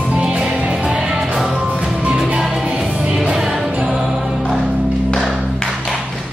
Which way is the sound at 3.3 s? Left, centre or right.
Centre.